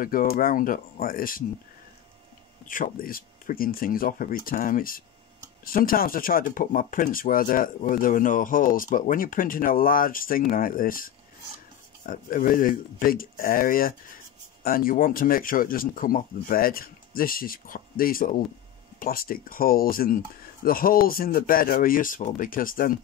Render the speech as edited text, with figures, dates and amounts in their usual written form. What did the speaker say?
To go around it like this and chop these frigging things off every time. It's sometimes I try to put my prints where there are no holes, but when you're printing a large thing like this, a really big area, and you want to make sure it doesn't come off the bed, this is these little plastic holes in the holes in the bed are useful because then.